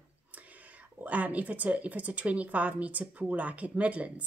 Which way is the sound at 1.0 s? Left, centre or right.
Right.